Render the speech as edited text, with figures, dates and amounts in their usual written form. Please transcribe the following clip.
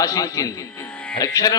ఆశించింది. అక్షరం.